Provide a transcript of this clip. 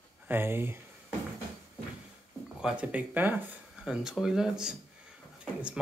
Quite a big bath and toilet. I think this